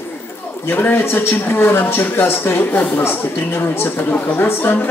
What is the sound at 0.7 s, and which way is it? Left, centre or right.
A woman's voice, left.